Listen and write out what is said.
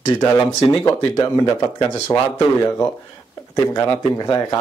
Di dalam sini kok tidak mendapatkan sesuatu ya, kok karena tim saya.